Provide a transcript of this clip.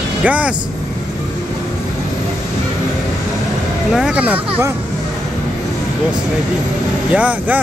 Gas. Nah, kenapa? Bos ready. Ya, gas.